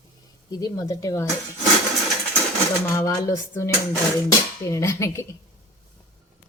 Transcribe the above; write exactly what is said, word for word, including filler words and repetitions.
ఇది మొదటి వాయి. ఇంకా మా వాళ్ళు వస్తూనే ఉంటారు ఇంకా తినడానికి.